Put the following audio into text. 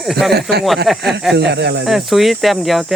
ว่ามันสุงวด ซึ่งอะไร เออ สุยแต้มเดียว